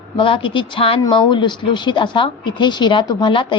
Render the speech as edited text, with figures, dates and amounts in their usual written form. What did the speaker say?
बघा किती छान मऊ लुसलुशीत असा इथे शिरा तुम्हाला.